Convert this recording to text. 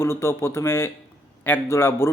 মূলত প্রথমে এক জোড়া।